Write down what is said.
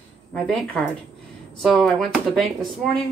My bank card. So I went to the bank this morning.